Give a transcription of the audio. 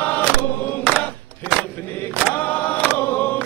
फिर अपने गाँव।